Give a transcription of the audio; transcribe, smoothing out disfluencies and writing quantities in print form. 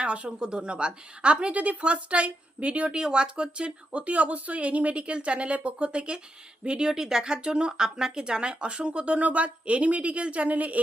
অসংখ্য ধন্যবাদ। আপনি যদি ফার্স্ট টাইম ভিডিওটি ওয়াচ করছেন, অতি অবশ্যই এনি মেডিকেল চ্যানেলের পক্ষ থেকে ভিডিওটি দেখার জন্য আপনাকে জানাই অসংখ্য ধন্যবাদ। এনি মেডিকেল চ্যানেলে।